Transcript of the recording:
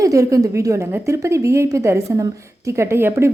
இது வரைக்கும் இந்த வீடியோலங்க திருப்பதி விஐபி தரிசனம் டிக்கெட்டை எப்படி